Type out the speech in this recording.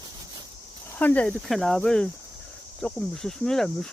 혼자 이렇게 나와버리 조금 무섭습니다.